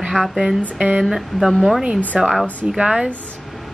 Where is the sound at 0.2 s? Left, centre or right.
Left.